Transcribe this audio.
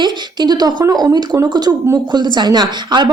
কিন্তু তখনও অমিত কোনো কিছু মুখ খুলতে চায় না আর।